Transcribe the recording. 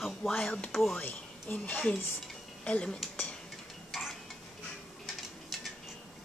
A wild boy in his element.